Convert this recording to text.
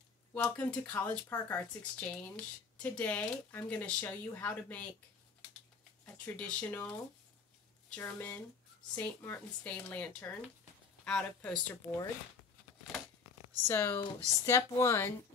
Welcome to College Park Arts Exchange. Today I'm going to show you how to make a traditional German St. Martin's Day lantern out of posterboard. So step one,